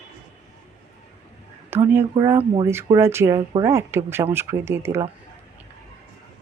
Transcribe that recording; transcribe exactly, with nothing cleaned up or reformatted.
ধনিয়া গুঁড়া, মরিচ গুঁড়া, জিরার গুঁড়া এক টেবিল চামচ করে দিয়ে দিলাম।